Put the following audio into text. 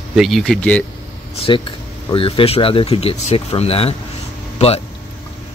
That you could get sick, or your fish rather could get sick from that. But